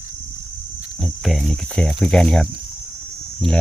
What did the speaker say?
เห็ดแป้งนี่ก็แซ่บคือกันครับ